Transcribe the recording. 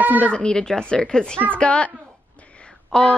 Jackson doesn't need a dresser because he's got all